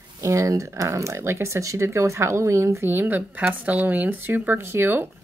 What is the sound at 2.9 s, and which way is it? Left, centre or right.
Speech, right.